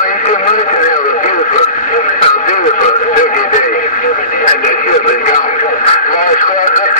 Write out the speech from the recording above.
In 2 minutes and have a beautiful turkey day. And the ship is gone. Small squad.